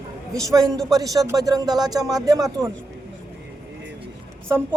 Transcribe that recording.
विश्व हिंदू परिषद बजरंग दलाच्या माध्यमातून संपूर्ण.